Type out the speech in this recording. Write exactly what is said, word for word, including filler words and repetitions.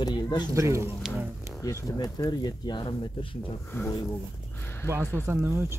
Bir yilda shuncha Bir yil. bo'lgan. Ha. Yetti metr, yetti yarim metr shuncha bo'yi bo'lgan. Bu asosan nima uchun?